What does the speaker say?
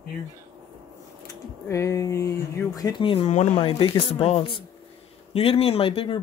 Here. Hey, you hit me in one of my biggest balls. You hit me in my bigger.